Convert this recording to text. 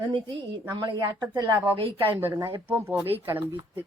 എന്നിട്ട് നമ്മൾ ഈ അട്ടത്തെല്ലാം പുകയിക്കാൻ വരുന്ന എപ്പം പുകയിക്കണം വിത്ത്.